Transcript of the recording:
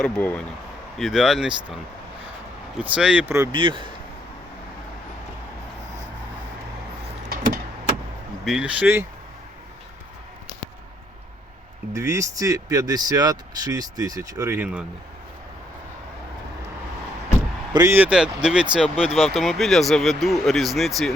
Фарбовані. Ідеальний стан. У цей пробіг більший. 256 тисяч оригінальний. Приїдете дивитися обидва автомобіля, заведу, різниці.